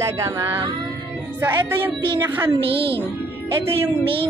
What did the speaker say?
Talaga, ma'am. So, ito yung pinaka-main. Ito yung main.